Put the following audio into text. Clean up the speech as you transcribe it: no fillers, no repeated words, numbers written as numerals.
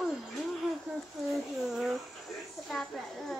Ketabrak.